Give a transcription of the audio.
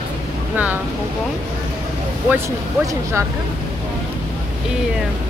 На Хонконг. Очень-очень жарко. И